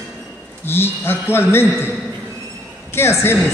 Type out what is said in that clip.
Y actualmente, ¿qué hacemos?